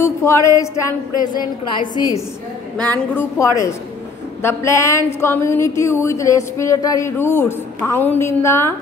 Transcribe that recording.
Forest and present crisis. Mangrove forest. The plant community with respiratory roots found in the